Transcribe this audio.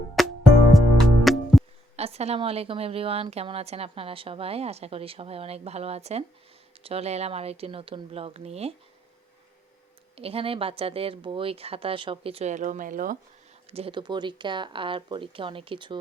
আসসালামু আলাইকুম এভরিওয়ান, কেমন আছেন আপনারা সবাই? আশা করি সবাই অনেক ভালো আছেন। চলে এলাম আরও একটি নতুন ব্লগ নিয়ে। এখানে বাচ্চাদের বই খাতা সব কিছু এলোমেলো, যেহেতু পরীক্ষা আর পরীক্ষা অনেক কিছু।